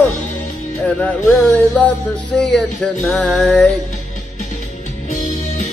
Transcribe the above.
And I really love to see you tonight.